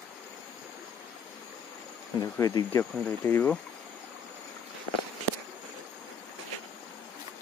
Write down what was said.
দেখো এদিক দিয়ে এখন যাইতে হইব।